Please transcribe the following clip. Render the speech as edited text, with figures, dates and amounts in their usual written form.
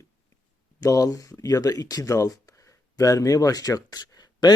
dal ya da iki dal vermeye başlayacaktır. Ben